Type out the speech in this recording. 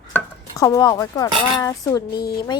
ขอบอกไว้ก่อนว่าสูตรนี้ไม่